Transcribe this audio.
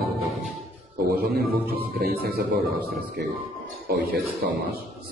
Narodowym, położonym wówczas w granicach zaboru austriackiego. Ojciec, Tomasz,